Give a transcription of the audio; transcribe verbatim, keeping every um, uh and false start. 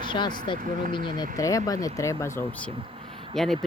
Шастать воно мені не треба, не треба зовсім. Я не.